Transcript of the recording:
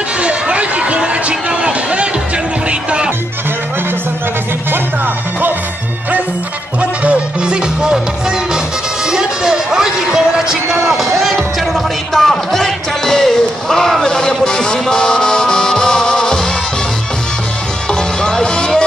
¡Ay, hijo de la chingada! ¡Échale una manita! El rancho San Agustín, puerta, 2, 3, 4, 5, 6, 7. ¡Ay, hijo de la chingada! ¡Échale una manita! ¡Échale! ¡Ave María Purísima!